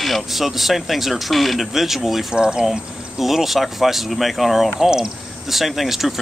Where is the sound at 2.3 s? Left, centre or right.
Centre.